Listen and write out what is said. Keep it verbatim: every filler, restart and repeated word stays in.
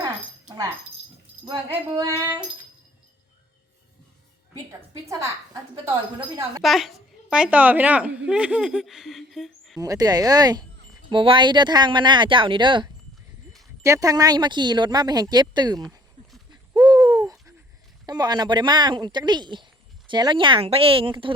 บังละ บวงไอ้ยบวง ปิดปิดสละเอาจะไปต่ออีกคุณเด้อพี่น้องไป ไปต่อพี่น้อง เอ้ยเตื่อยเอ้ย บ่ไหวเด้อทางมาหน้าเจ้านี่เด้อ เจ็บทางในมาขี่รถมาไปแห่งเจ็บตื่ม ฮู้ ต้องบอกอันน่ะบ่ได้มาจักดิ แฉแล้วย่างไปเอง